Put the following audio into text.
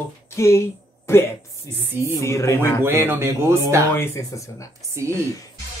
K-Pepsi. Sí, un grupo muy bueno, me gusta. Muy sensacional. Sí.